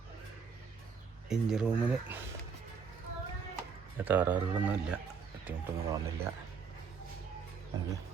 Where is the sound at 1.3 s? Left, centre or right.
Centre.